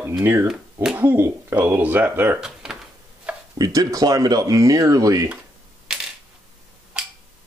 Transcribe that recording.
Near, ooh, got a little zap there. We did climb it up nearly.